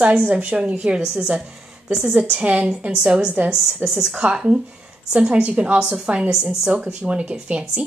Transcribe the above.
Sizes I'm showing you here, this is a 10, and so is this. This is cotton. Sometimes you can also find this in silk if you want to get fancy.